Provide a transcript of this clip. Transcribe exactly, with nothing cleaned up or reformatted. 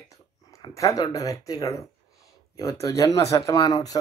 ಅಂಥ ದೊಡ್ಡ ವ್ಯಕ್ತಿಗಳು ಇವತ್ತು ಜನ್ಮ ಶತಮಾನೋತ್ಸವ.